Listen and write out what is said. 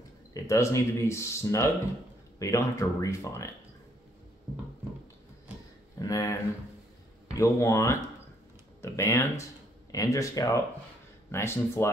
It does need to be snug, but you don't have to reef on it. And then you'll want the band and your scalp nice and flush.